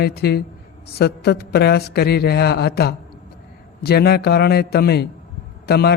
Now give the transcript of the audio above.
સમયથી સતત પ્રયાસ કરી રહ્યા હતા, જેના કારણે તમે તમારા.